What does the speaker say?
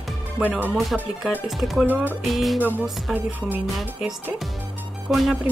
Bueno, vamos a aplicar este color y vamos a difuminar este con la